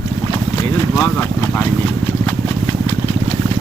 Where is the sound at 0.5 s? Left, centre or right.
Centre.